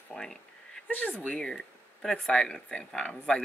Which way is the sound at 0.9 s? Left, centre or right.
Left.